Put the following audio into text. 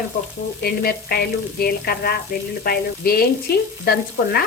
పప్పు, ఎండుమిరపకాయలు, జీలకర్ర, వెల్లుల్లిపాయలు వేయించి దంచుకున్న.